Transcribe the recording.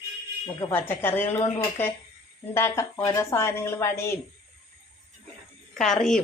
നമുക്ക് പച്ചക്കറികൾ കൊണ്ടുമൊക്കെ ഉണ്ടാക്കാം ഓരോ സാധനങ്ങൾ, വടയും കറിയും.